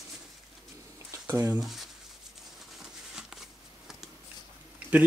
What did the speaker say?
Такая она.